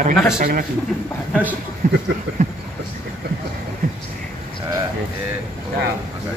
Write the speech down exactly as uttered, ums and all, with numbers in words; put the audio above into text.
Panas. Sekali lagi. Panas. Eh, eh, oh,